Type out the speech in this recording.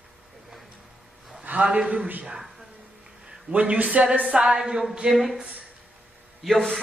Hallelujah. When you set aside your gimmicks, your